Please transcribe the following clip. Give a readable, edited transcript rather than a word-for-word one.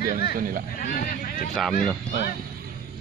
เดือนตัวนี้แหละ 13 นี่เนาะ เออ